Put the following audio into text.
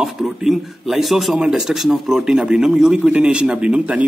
Of protein, lysosomal destruction of protein அப்படின்னும் யூபிக்விட்டினேஷன் அப்படின்னும் தனி.